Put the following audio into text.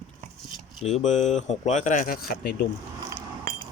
หรือเบอร์600ก็ได้ครับขัดในดุม